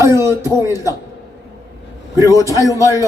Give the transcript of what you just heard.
자유통일당 그리고 자유말.